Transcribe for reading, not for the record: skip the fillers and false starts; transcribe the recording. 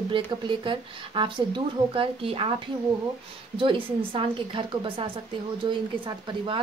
Breakup लेकर आपसे दूर होकर कि आप ही वो हो जो इस इंसान के घर को बसा सकते हो, जो इनके साथ परिवार।